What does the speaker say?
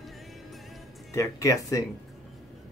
They're guessing.